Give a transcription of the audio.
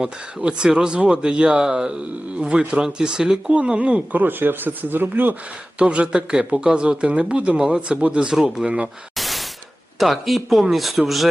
От, оці розводи я витру антисиліконом. Ну, коротше, я все це зроблю. То вже таке, показувати не будемо, але це буде зроблено. Так, і повністю вже.